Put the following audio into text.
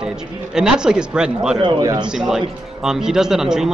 Stage. And that's like his bread and butter, it seemed like. He does that on Dream.